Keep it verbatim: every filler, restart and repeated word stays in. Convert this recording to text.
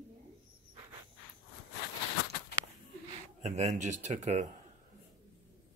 And then just took a